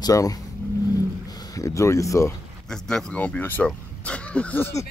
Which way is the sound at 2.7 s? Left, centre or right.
Centre.